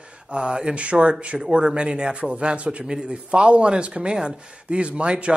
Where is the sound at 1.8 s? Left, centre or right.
Right.